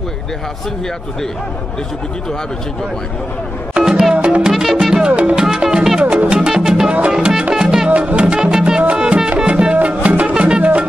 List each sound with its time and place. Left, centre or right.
3.7 s music: centre
4.4 s music: centre
7.9 s music: right
8.3 s music: centre
10.6 s music: right